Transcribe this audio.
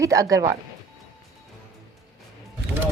Agarwal.